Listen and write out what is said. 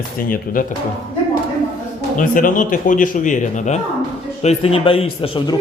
Нету, да, такой? Нема, нема. Но все равно ты ходишь уверенно, да? Да, ну, ти ж То есть ты не боишься, что вдруг